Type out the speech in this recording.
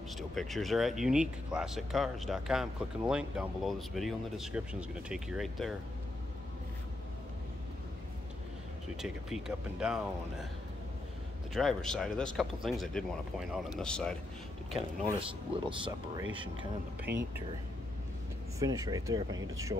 Still pictures are at uniqueclassiccars.com. Click on the link down below this video in the description is going to take you right there. So we take a peek up and down the driver's side of this. A couple things I did want to point out on this side. Did kind of notice a little separation kind of in the paint or finish right there. If I need to show